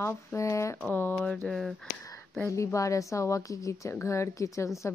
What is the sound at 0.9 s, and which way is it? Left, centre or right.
Speech, left.